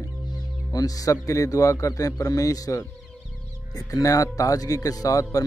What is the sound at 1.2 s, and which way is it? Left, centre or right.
Speech, left.